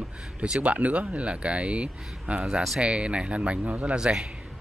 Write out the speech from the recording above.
thuế trước bạ nữa, nên là cái giá xe này lăn bánh nó rất là rẻ.